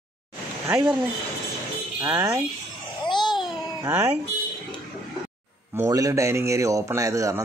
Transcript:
Hi പറഞ്ഞേ, hi hi. മുകളിലെ dining area open ആയത് കാരണം.